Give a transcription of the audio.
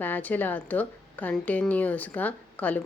స్పాచులాతో కంటిన్యూస్గా కలుపుతూ.